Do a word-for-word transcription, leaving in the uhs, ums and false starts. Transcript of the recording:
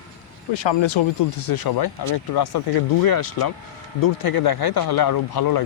ওই সামনে ছবি তুলতেছে সবাই। আমি একটু রাস্তা থেকে দূরে আসলাম, দূর থেকে দেখাই তাহলে আরো ভালো লাগবে।